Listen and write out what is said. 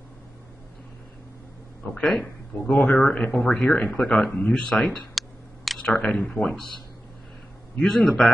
Okay, we'll go over here and click on New Site to start adding points. Using the